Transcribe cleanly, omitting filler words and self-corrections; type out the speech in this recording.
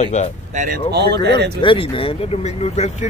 Like that. That ends, all of that ends with petty, man. That don't make no sense.